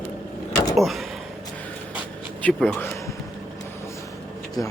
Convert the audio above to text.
О, чіпив.